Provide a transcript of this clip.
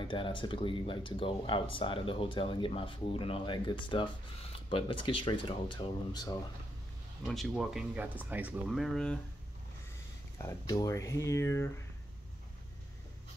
Like that. I typically like to go outside of the hotel and get my food and all that good stuff. But let's get straight to the hotel room. So once you walk in, you got this nice little mirror, got a door here.